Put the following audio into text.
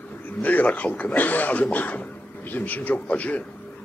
Ne Irak halkına ne Acem halkına. Bizim için çok acı.